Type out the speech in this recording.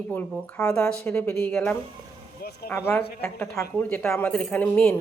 বলবো, খাওয়া দাওয়া সেরে বেরিয়ে গেলাম আবার একটা ঠাকুর, যেটা আমাদের এখানে মেন।